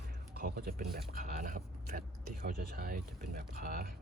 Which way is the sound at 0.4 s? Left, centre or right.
Right.